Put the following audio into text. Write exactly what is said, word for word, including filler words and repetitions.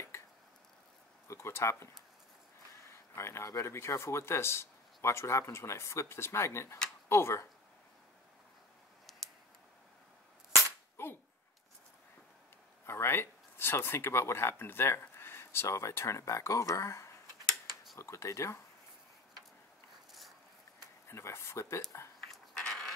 Look what's happening. All right, now I better be careful with this. Watch what happens when I flip this magnet over. Ooh! All right, so think about what happened there. So if I turn it back over, look what they do. And if I flip it,